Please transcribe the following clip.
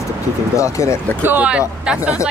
The Peking duck, innit? The Go on. That sounds